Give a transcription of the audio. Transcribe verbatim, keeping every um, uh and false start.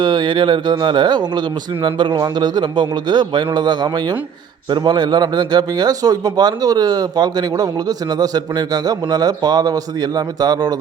ஏரியாவில் இருக்கிறதுனால உங்களுக்கு முஸ்லீம் நண்பர்கள் வாங்குறதுக்கு ரொம்ப உங்களுக்கு பயனுள்ளதாக அமையும். பெரும்பாலும் எல்லாரும் அப்படி தான் கேட்பீங்க. ஸோ இப்போ பாருங்கள், ஒரு பால்கனி கூட உங்களுக்கு சின்னதாக செட் பண்ணியிருக்காங்க. முன்னால் பாத வசதி எல்லாமே தார் ரோடு.